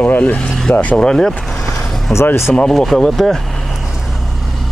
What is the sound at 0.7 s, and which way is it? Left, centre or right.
Speech, left.